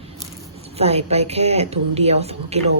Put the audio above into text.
ใส่ไปแค่ถุงเดียว2 กิโล